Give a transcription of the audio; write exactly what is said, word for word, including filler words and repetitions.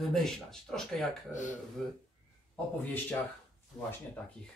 Wymyślać. Troszkę jak w opowieściach właśnie takich.